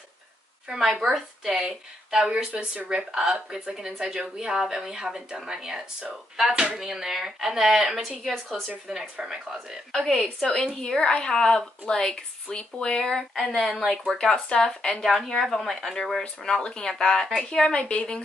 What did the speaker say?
For my birthday that we were supposed to rip up. It's like an inside joke we have, and we haven't done that yet, so that's everything in there. And then I'm gonna take you guys closer for the next part of my closet. Okay, so in here I have like sleepwear and then like workout stuff, and down here I have all my underwear, so we're not looking at that. Right here I have my bathing